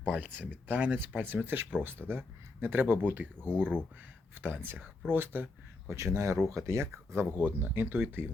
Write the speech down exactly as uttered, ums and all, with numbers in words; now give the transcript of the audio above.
Пальцями. Танець пальцями — це ж просто, да? Не треба бути гуру в танцях. Просто починай рухати як завгодно, інтуїтивно.